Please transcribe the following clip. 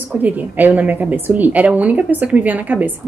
Escolheria? Aí eu na minha cabeça, o Lee. Era a única pessoa que me vinha na cabeça.